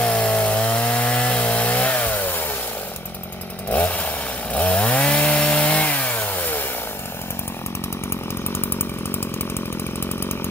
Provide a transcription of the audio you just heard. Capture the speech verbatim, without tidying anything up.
(no speech)